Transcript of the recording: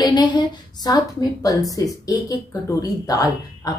लेने हैं, साथ में पल्सेस एक एक कटोरी दाल।